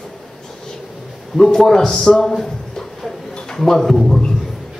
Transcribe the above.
No coração, uma dor.